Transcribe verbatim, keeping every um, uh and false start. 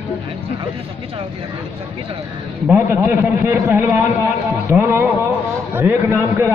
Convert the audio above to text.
बहुत अच्छे शमशेर पहलवान, दोनों एक नाम के।